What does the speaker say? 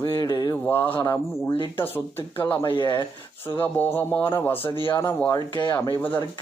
வீடு, வாகனம் உள்ளிட்ட சொத்துக்கள் அமைய சுகபோகமான வசதியான வாழ்க்கை அமைவதற்கு.